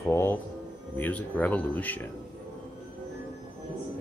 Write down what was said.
Called Music Revolution.